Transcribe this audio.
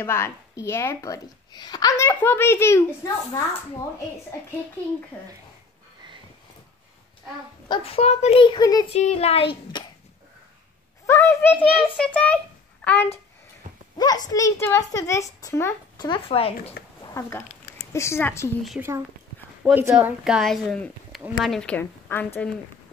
Man. Yeah, buddy. I'm gonna probably do. It's not that one. It's a kicking curve. Oh. We're probably gonna do like 5 videos today, and let's leave the rest of this to my friend. Have a go. This is actually YouTube channel. What's up, guys? My name's Kieran, and.